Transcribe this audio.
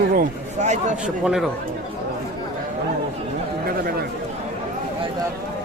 115।